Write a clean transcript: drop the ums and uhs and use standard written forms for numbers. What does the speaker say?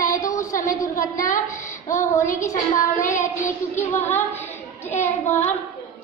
है तो उस समय दुर्घटना होने की संभावनाएं रहती है, क्योंकि वह।